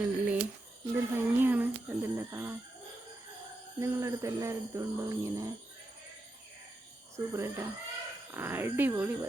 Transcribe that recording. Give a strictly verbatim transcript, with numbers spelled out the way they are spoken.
കണ്ടില്ലേ, എന്തൊരു ഭംഗിയാണ് ചന്ദ്രനെ കാണാൻ. നിങ്ങളുടെ അടുത്ത് എല്ലാവരുടെ ഉണ്ടോ ഇങ്ങനെ? സൂപ്പറായിട്ടാ, അടിപൊളി.